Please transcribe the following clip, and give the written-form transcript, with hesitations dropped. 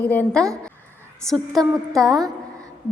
ಅಂತ ಸುತ್ತಮುತ್ತ.